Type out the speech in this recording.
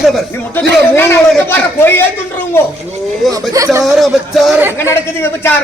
நீ முட்டை இவ மூணு உலக போற கோழியே துண்டுருவோங்க. ஐயோ, அபச்சாரம் அபச்சாரம். எங்க நடக்குது விபச்சாரம்?